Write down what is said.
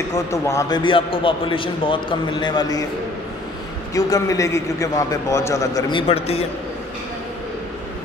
देखो तो वहाँ पे भी आपको पॉपुलेशन बहुत कम मिलने वाली है। क्यों कम मिलेगी? क्योंकि वहाँ पे बहुत ज़्यादा गर्मी पड़ती है।